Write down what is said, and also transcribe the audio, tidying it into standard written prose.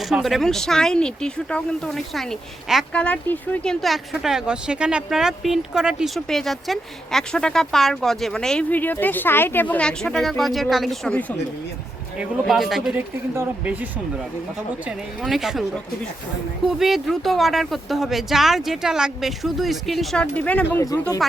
সুন্দর এবং শাইনি, টিস্যুটাও কিন্তু অনেক শাইনি। এক কালার টিস্যুই কিন্তু 100 টাকা গজ, সেখানে আপনারা প্রিন্ট করা টিস্যু পেয়ে যাচ্ছেন 100 টাকা পার গজে। মানে এই ভিডিওতে 60 এবং 100 টাকা গজের কালেকশন। খুবই সুন্দর। এগুলো বাস্তবে দেখতে কিন্তু আরো বেশি সুন্দর হবে, কথা বলছেন, এই অনেক সুন্দর। খুবই সুন্দর। খুবই দ্রুত অর্ডার করতে হবে, যার যেটা লাগবে শুধু স্ক্রিনশট দিবেন এবং দ্রুত।